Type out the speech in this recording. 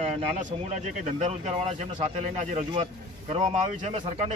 નાના સમૂહના જે કંઈ ધંધા રોજગારવાળા છે એમને સાથે લઈને આજે રજૂઆત કરવામાં આવી છે. અમે સરકારને